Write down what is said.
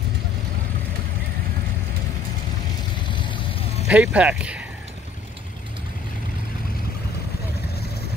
Papec.